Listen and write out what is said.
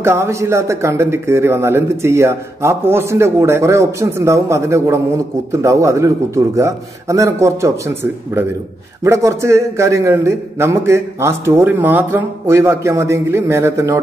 നമുക്ക് ആവശ്യമില്ലാത്ത കണ്ടന്റ് കയറി വന്നാൽ എന്ത് ചെയ്യുക? ആ പോസ്റ്റിന്റെ കൂടെ കുറെ ഓപ്ഷൻസ് ഉണ്ടാവും, അതിന്റെ കൂടെ 3 കുത്തുണ്ടാവും, അതിലൊരു കുത്ത് കൊടുക്കുക. അന്നേരം കുറച്ച് ഓപ്ഷൻസ് ഇവിടെ വരും. ഇവിടെ കുറച്ച് കാര്യങ്ങളുണ്ട്. നമുക്ക് ആ സ്റ്റോറി മാത്രം ഒഴിവാക്കിയാൽ മതിയെങ്കിൽ മേലത്തെ നോട്ട്.